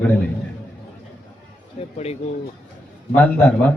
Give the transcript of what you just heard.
લઈ જાય. એ પડી ગયું. માલદાર.